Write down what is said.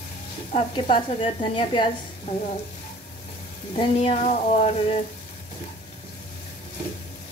आपके पास अगर धनिया, प्याज, धनिया और।